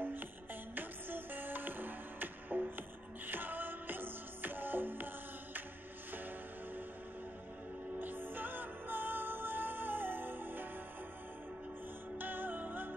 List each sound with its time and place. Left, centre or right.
0.0 s music: right
8.0 s music: right
12.2 s music: right